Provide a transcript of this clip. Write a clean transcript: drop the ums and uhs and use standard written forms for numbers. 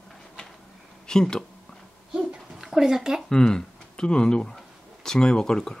ヒント。ヒント。これだけ？うん。ちょっと飲んでごらん。違いわかるから。